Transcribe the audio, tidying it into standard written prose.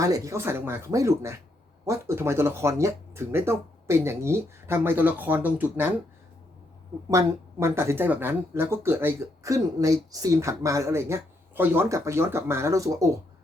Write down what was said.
ายละเอียดที่เขาใส่ลงมาเขาไม่หลุดนะ ว่าเออทำไมตัวละครเนี้ยถึงได้ต้องเป็นอย่างนี้ทำไมตัวละครตรงจุดนั้น มันตัดสินใจแบบนั้น แล้วก็เกิดอะไรขึ้นในซีนถัดมาหรืออะไรอย่างเงี้ยพอย้อนกลับไปย้อนกลับมาแล้วรู้สึกว่าโอ้